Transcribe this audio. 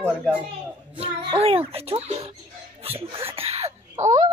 Oi,